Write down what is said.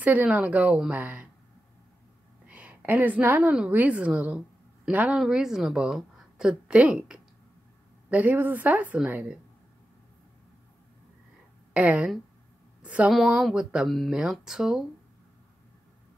Sitting on a gold mine. And it's not unreasonable to think that he was assassinated. And someone with a mental